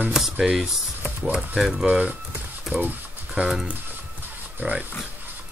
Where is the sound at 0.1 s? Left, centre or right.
Centre.